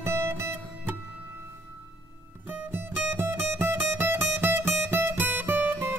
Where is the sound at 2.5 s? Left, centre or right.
Right.